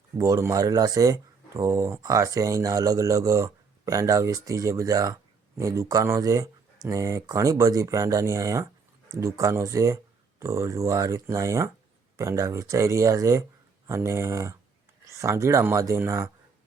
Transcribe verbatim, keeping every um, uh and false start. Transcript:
Board મારેલા છે. તો આ છે અહીંના અલગ અલગ પેંડા વેચતી જે બધાની દુકાનો છે ને ઘણી બધી પેંડાની અહીંયા દુકાનો છે. તો જો આ રીતના અહીંયા પેંડા વેચાઈ રહ્યા છે અને સાંઢીડા મહાદેવના.